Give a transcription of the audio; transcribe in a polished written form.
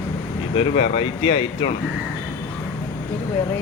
ഇതൊരു വെറൈറ്റി ഐറ്റമാണ്. ഇതൊരു.